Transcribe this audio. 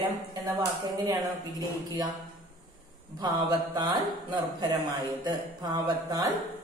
എന്ന വാക്ക് എങ്ങനെയാണ് വിഗ്രഹിക്കുക? ഭാവത്താൽ നിർഭരമായത്, ഭാവത്താൽ.